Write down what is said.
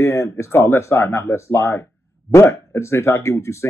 Then it's called Left Side, not Left Slide. But at the same time, I get what you're saying.